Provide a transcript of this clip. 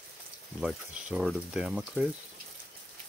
Like the sword of Damocles?